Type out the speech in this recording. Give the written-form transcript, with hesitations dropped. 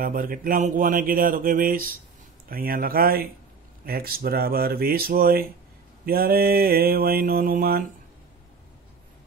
બરાબર કેટલા મૂકવાના કીધા? તો કે 20. તો અહીંયા લખાય એક્સ બરાબર 20 હોય ત્યારે વાયનું અનુમાન.